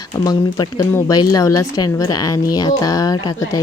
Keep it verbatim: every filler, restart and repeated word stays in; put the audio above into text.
मग मी पटकन मोबाईल लावला स्टँडवर आणि आता टाकत आहे.